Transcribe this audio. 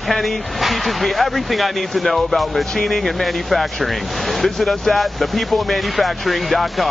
Kenny teaches me everything I need to know about machining and manufacturing. Visit us at thepeopleofmanufacturing.com.